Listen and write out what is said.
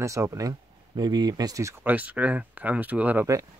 This opening. Maybe Misty's Cloyster comes to a little bit.